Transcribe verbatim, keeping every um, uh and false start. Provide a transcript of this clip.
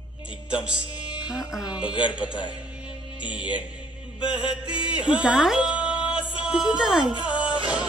एकदम से Uh-oh. बगैर बताए। The end. He died? Did he die?